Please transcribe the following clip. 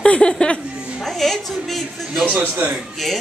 My head too big for this. No such thing. Yeah.